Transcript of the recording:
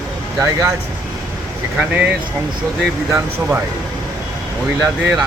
জায়গা আছে? যেখানে সংসদে, বিধানসভায় মহিলাদের।